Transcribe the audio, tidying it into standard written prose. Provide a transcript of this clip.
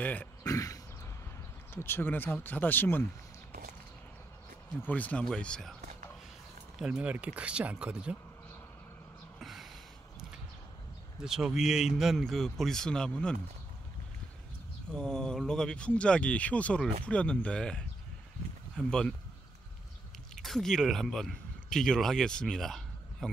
또 최근에 사다 심은 보리수나무가 있어요. 열매가 이렇게 크지 않거든요. 근데 저 위에 있는 그 보리수나무는 로가비 풍자기 효소를 뿌렸는데 한번 크기를 한번 비교를 하겠습니다.